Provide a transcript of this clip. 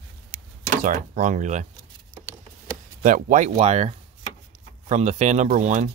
Sorry, wrong relay. That white wire from the fan number 1